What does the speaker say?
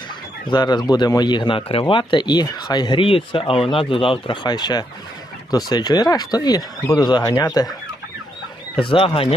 Зараз будемо їх накривати і хай гріються, а вона до завтра хай ще досиджує решту і буду заганяти.